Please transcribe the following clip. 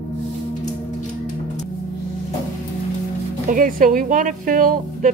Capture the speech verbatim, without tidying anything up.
Okay, so we want to fill the